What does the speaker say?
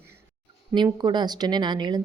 ನೀವು ಕೂಡ ಅಷ್ಟೇ ನಾನು ಹೇಳೋ.